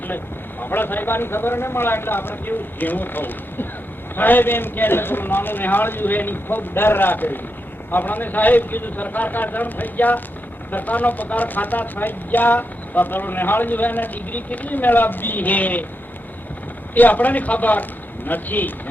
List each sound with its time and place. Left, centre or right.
0.6 s a man's voice: left
16.9 s speech: left